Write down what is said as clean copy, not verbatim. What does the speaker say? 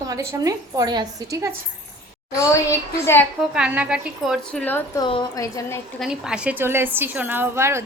তোমাদের সামনে পরে আসছি, ঠিক আছে? তো একটু দেখো কান্নাকাটি করছিল, তো এই জন্য একটুখানি পাশে চলে এসেছি সোনা বাবার।